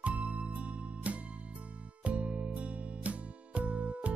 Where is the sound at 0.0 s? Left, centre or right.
Right.